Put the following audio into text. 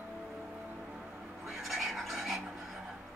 We have to get out of here.